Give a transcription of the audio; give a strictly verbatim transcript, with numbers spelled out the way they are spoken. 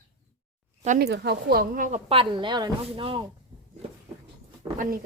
ตอนนี้ก็ข้าวคั่วของเราก็ปั่นแล้วแล้วเนาะพี่น้อง วันนี้